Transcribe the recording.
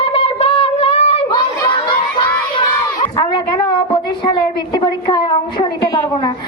আমরা কেন 25 সালের বৃত্তি পরীক্ষায় অংশ নিতে পারবো না?